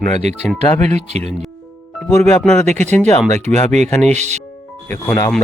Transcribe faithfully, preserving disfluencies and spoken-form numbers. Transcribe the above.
আপনারা দেখছেন travel with চিরঞ্জীব। পূর্বে আপনারা দেখেছেন যে আমরা কিভাবে এখানে এসেছি। এখন আমরা।